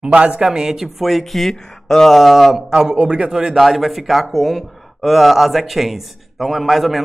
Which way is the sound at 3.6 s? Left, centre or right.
Centre.